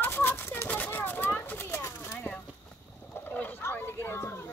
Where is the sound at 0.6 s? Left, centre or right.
Centre.